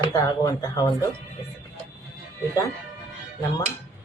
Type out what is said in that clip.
ಅಂತ ಆಗುವಂತಹ ಒಂದು ರೆಸಿಪಿ. ಈಗ ನಮ್ಮ.